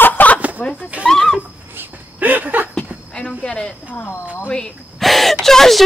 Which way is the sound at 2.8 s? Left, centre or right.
Centre.